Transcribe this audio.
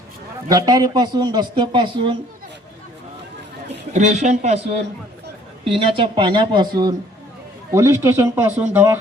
गटारीपासून, रस्त्यापासून, रेशनपासून, पिण्याच्या पाण्यापासून, पोलीस स्टेशनपासून, दवाखाना.